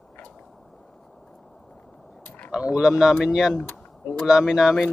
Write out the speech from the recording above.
Pang-ulam namin yan. Uulamin namin.